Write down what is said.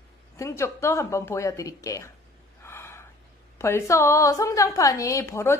등 쪽도 한번 보여드릴게요. 벌써 성장판이 벌어져.